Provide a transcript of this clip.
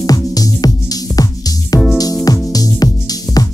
(no speech)